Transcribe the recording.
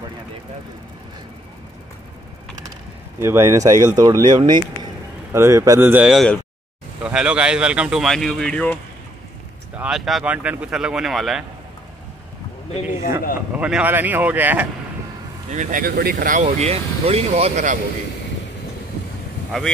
बढ़िया देख रहा है तू। ये भाई ने साइकिल तोड़ ली अपनी और ये पैदल जाएगा घर। तो hello guys, welcome to my new video. तो आज का कंटेंट कुछ अलग होने वाला है, होने वाला नहीं, हो गया है। ये मेरी साइकिल थोड़ी ख़राब हो गई है, थोड़ी नहीं बहुत ख़राब हो गई। अभी।